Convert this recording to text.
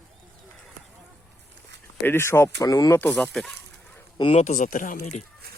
এটি সব মানে উন্নত জাতের আম এটি।